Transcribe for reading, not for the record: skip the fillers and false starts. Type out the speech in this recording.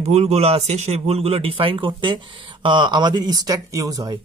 ভুলগুলো আছে সেই ভুলগুলো ডিফাইন করতে আমাদের স্ট্যাক ইউজ হয়।